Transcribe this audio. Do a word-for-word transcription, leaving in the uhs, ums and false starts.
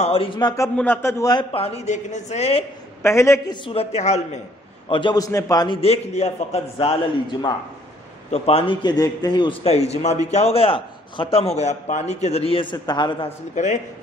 और इजमा कब मुनक़द हुआ है? पानी देखने से पहले की सूरत हाल में। और जब उसने पानी देख लिया फ़क़द ज़ाल अल इजमा, तो पानी के देखते ही उसका इजमा भी क्या हो गया? ख़त्म हो गया। पानी के ज़रिए से तहारत हासिल करे।